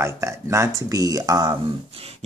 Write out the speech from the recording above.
Like that. Not to be,